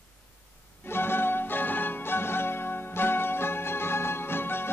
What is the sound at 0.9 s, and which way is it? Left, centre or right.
Music, left.